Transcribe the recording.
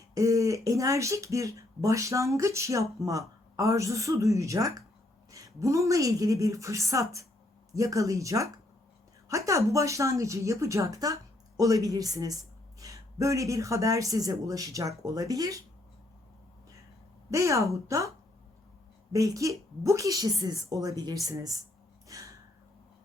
Enerjik bir başlangıç yapma arzusu duyacak. Bununla ilgili bir fırsat yakalayacak. Hatta bu başlangıcı yapacak da olabilirsiniz. Böyle bir haber size ulaşacak olabilir. Veyahut da belki bu kişi siz olabilirsiniz.